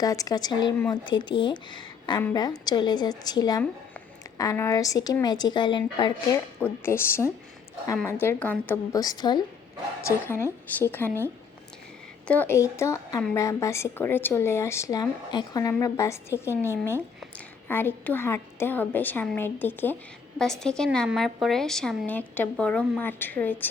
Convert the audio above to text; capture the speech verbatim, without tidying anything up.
গাছগাছালির মধ্যে দিয়ে আমরা চলে যাচ্ছিলাম আনোয়ারা city magic island পার্কের উদ্দেশ্যে, আমাদের গন্তব্যস্থল যেখানে সেখানে। তো এই তো আমরা বাসে করে চলে আসলাম। এখন আমরা বাস থেকে নেমে আর একটু হাঁটতে হবে সামনের দিকে। বাস থেকে নামার পরে সামনে একটা বড় মাঠ রয়েছে।